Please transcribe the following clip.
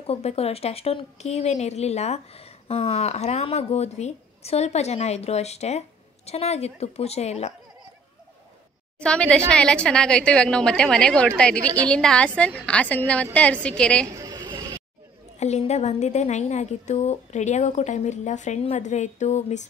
ಹೋಗ್ಬೇಕಾದ್ರು ಅಷ್ಟೇ, ಅಷ್ಟೊಂದು ಕೀವೇನಿರಲಿಲ್ಲ, ಆರಾಮಾಗಿ ಹೋದ್ವಿ. ಸ್ವಲ್ಪ ಜನ ಇದ್ದರು ಅಷ್ಟೇ, ಚೆನ್ನಾಗಿತ್ತು ಪೂಜೆ ಎಲ್ಲ. ಸ್ವಾಮಿ ದರ್ಶನ ಎಲ್ಲ ಚೆನ್ನಾಗಾಯ್ತು. ಇವಾಗ ನಾವು ಮತ್ತೆ ಮನೆಗೆ ಹೊರಡ್ತಾ ಇದ್ದೀವಿ. ಇಲ್ಲಿಂದ ಹಾಸನ್, ಹಾಸನದಿಂದ ಮತ್ತೆ ಅರಸೀಕೆರೆ. ಅಲ್ಲಿಂದ ಬಂದಿದ್ದೆ 9 ಆಗಿತ್ತು. ರೆಡಿಯಾಗೋಕ್ಕೂ ಟೈಮ್ ಇರಲಿಲ್ಲ, ಫ್ರೆಂಡ್ ಮದುವೆ ಇತ್ತು, ಮಿಸ್.